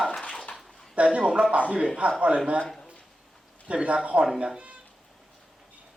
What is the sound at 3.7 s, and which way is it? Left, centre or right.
Speech, right.